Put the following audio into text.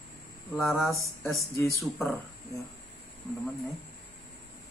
Laras SJ Super ya teman-teman nih.